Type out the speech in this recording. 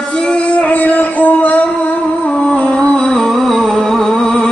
شفيع الأمم.